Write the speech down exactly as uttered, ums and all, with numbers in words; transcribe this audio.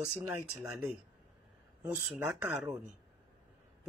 Sí night lálẹ́ yìí, mo sùn látàárọ̀ ni.